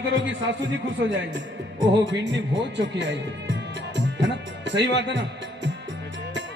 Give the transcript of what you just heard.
करोगी सासू जी खुश हो जाएगी, ओहो बीनणी बहुत चोखी आई है ना, सही बात है ना।